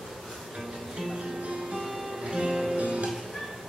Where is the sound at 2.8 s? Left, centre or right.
Right.